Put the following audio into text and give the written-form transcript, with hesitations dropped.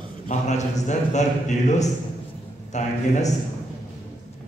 Mahrajimizda 1 plus tangens.